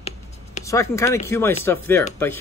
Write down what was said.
So I can kind of cue my stuff there. But